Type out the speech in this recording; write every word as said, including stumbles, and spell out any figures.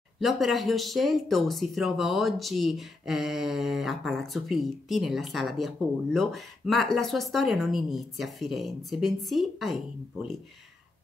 L'opera che ho scelto si trova oggi eh, a Palazzo Pitti, nella sala di Apollo, ma la sua storia non inizia a Firenze, bensì a Empoli.